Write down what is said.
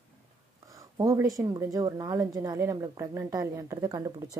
Ovulation முடிஞ்ச ஒரு 4-5 நாளே நம்மளுக்கு ப்ரெக்னெண்ட்டாக இல்லையான்றதை கண்டுபிடிச்சி.